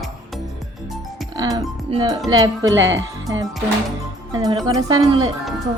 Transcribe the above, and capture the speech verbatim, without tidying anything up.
Lap അല്ലേ, ലാപ്പും അതേപോലെ കുറേ സാധനങ്ങൾ. ഇപ്പോൾ.